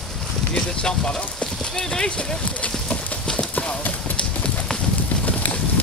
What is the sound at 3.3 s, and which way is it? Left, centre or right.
Clip-clop, left.